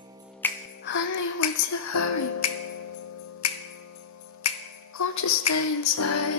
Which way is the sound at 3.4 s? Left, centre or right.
Left.